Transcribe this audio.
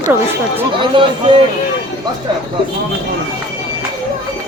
প্রবেশ করছে।